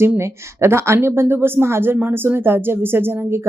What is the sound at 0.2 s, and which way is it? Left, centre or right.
Speech, right.